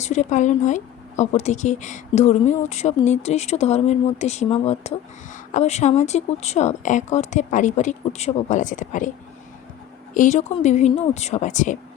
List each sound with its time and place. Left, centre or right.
0.0 s speech: left
10.2 s speech: left